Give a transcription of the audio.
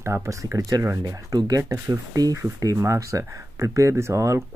Toppers ఇక్కడ ఇచ్చారు చూడండి. To get 50 50 marks prepare this all.